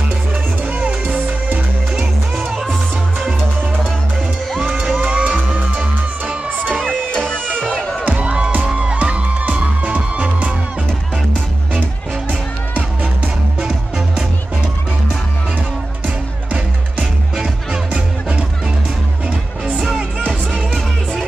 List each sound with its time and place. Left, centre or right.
0.7 s music: right
2.0 s music: centre
2.5 s music: centre
4.6 s music: centre
5.0 s music: right
6.9 s music: left
8.1 s music: right
8.9 s music: right
19.6 s music: right